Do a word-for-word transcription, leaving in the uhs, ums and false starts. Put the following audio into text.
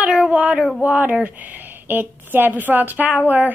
Water, water, water. It's every frog's power.